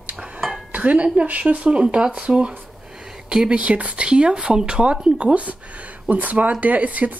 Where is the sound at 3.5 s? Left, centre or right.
Right.